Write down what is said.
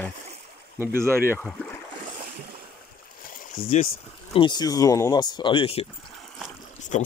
Но без ореха. Здесь не сезон. У нас орехи в